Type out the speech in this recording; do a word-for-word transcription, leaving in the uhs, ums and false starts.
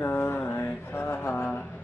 Night, haha.